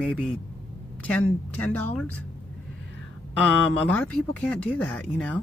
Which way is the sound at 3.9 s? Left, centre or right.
Centre.